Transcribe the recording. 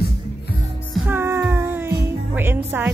Hi! We're inside.